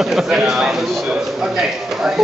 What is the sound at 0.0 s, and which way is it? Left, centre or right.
A man's voice, centre.